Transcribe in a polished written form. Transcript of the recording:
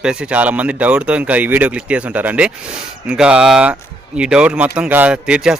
చెప్పేసి చాలా మంది డౌట్తో ఇంకా ఈ వీడియో క్లిక్ చేసి ఉంటారండి. ఇంకా ఈ డౌట్ మొత్తం ఇంకా తీర్చేస్తాను.